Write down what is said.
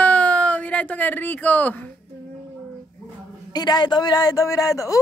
Mira esto qué rico. Mira esto, mira esto, mira esto.